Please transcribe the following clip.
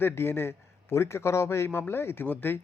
DNA পরীক্ষা করা হবে এই মামলায়। ইতিমধ্যেই।